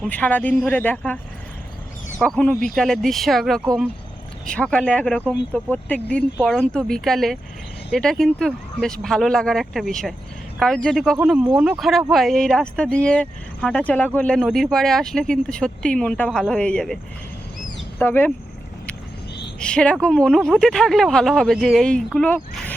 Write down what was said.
সারাদিন ধরে দেখা, কখনো বিকালের দৃশ্য একরকম, সকালে একরকম। তো প্রত্যেক দিন পড়ন্ত বিকালে এটা কিন্তু বেশ ভালো লাগার একটা বিষয়। কারোর যদি কখনো মনও খারাপ হয়, এই রাস্তা দিয়ে হাঁটাচলা করলে, নদীর পাড়ে আসলে কিন্তু সত্যিই মনটা ভালো হয়ে যাবে। তবে সেরকম অনুভূতি থাকলে ভালো হবে যে এইগুলো।